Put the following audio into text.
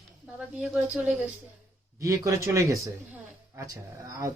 বাবা বিয়ে করে চলে গেছে। বিয়ে করে চলে গেছে? হ্যাঁ। আচ্ছা।